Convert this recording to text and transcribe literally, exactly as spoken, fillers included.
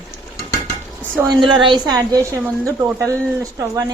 So ఇందులో rice add చేసే ముందు టోటల్ స్టవ్ అనేది.